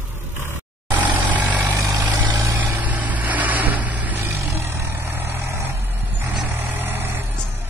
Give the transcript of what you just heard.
(no speech)